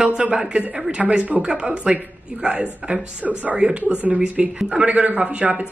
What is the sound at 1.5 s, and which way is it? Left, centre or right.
A woman's voice, centre.